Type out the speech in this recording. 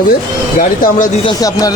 গাড়িতে আমরা দিতেছি আপনার।